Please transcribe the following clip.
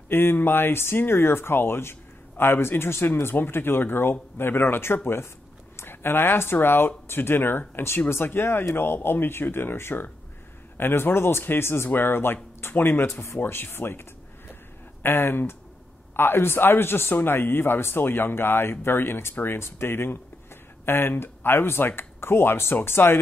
In my senior year of college, I was interested in this one particular girl that I'd been on a trip with, and I asked her out to dinner, and she was like, yeah, you know, I'll meet you at dinner, sure. And it was one of those cases where like 20 minutes before she flaked. And I was just so naive. I was still a young guy, very inexperienced dating. And I was like, cool, I was so excited.